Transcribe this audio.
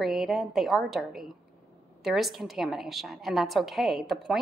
Created, they are dirty. There is contamination, and that's okay. The point